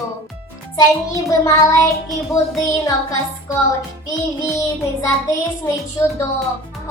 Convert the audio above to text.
Це ніби маленький будинок казковий, привітний, затишний, чудовий.